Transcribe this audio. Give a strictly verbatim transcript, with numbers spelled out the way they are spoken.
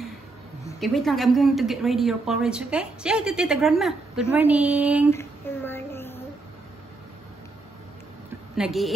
Okay, wait lang. I'm going to get ready your porridge, okay? Say hi to Tita Grandma. Good morning. Good morning. Nag.